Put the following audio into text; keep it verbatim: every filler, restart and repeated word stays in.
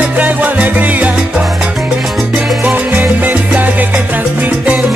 Traigo alegría con el mensaje que transmite.